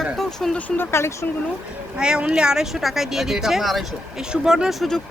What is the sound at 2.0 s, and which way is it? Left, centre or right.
Speech, centre.